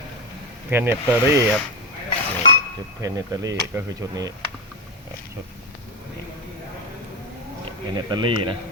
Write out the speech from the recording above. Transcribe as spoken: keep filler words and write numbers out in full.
Planetary ครับ นี่ชุด Planetary ก็คือชุดนี้ ครับชุด Planetary นะ